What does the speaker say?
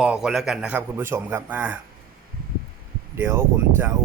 ก็แล้วกันนะครับ คุณผู้ชมครับ เดี๋ยวผมจะ